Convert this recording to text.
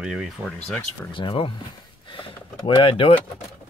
E46, for example. The way I do it